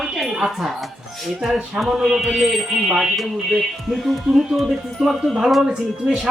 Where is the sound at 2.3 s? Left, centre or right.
Centre.